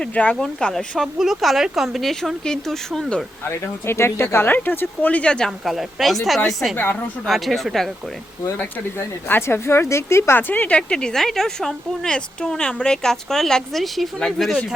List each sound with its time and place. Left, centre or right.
0.0 s speech: centre
0.3 s speech: centre
3.5 s speech: left; by 5.5 s centre
5.6 s speech: centre
8.4 s speech: left; by 14.6 s centre